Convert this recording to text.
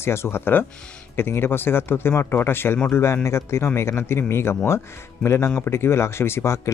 184. ඉතින් ඊට පස්සේ ගත්තොත් එහෙම Toyota Shell model van එකක් තියෙනවා. මේක නම් තියෙන්නේ මීගමුව. මිල නම් අපිට කිව්වේ ලක්ෂ 25ක්.